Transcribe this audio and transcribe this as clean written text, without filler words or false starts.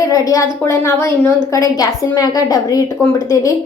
Ready ಆದ ಕೂಡ ನಾವು ಇನ್ನೊಂದು ಕಡೆ ಗ್ಯಾಸಿನ ಮ್ಯಾಗ ಡಬ್ರಿ ಇಟ್ಕೊಂಡ್ಬಿಡ್ತೀನಿ.